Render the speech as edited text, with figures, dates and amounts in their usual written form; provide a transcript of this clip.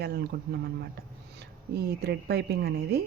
చేయాలనుకుంటున్నాం అనమాట. ఈ థ్రెడ్ పైపింగ్ అనేది.